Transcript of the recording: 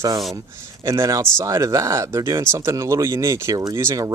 Foam. And then outside of that, they're doing something a little unique here. We're using a